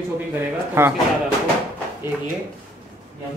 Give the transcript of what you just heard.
Shopping करेगा तो उसके साथ आपको एक ये।